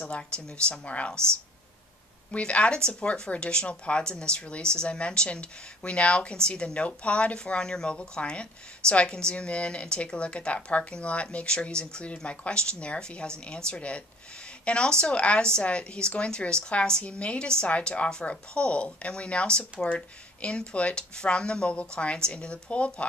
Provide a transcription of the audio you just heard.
Select to move somewhere else. We've added support for additional pods in this release. As I mentioned, we now can see the Notepod if we're on your mobile client. So I can zoom in and take a look at that parking lot, make sure he's included my question there if he hasn't answered it. And also, as he's going through his class, he may decide to offer a poll, and we now support input from the mobile clients into the poll pod.